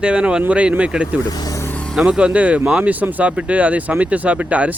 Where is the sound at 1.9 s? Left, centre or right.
Centre.